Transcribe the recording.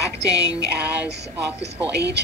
Acting as a fiscal agent.